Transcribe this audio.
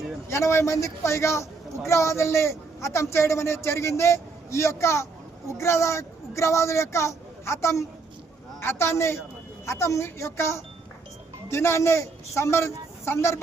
80 మందికి పైగా ఉగ్రవాదుల్ని హతం చేయడం అనేది జరిగింది. ఈ యొక్క ఉగ్రవాదుల యొక్క హతం యొక్క దినాన్ని సందర్భ.